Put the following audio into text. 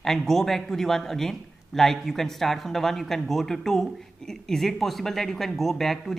and go back to the 1 again? Like you can start from the 1, you can go to 2. Is it possible that you can go back to